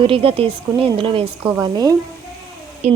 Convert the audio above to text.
ప్యూరీగా తీసుకుని ఇందులో వేసుకోవాలి.